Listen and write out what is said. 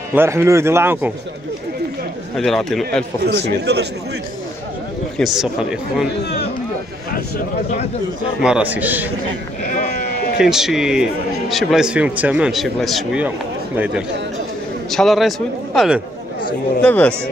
الله يرحم الوالدين، الله يعاونكم. هذه راه عطينا 1500 درهم. كاين السوق الاخوان ما راسيش، كاين شي بلايص فيهم الثمن، شي بلايص شوية. الله يدير الخير. شحال الرئيس وين؟ أهلا، لاباس.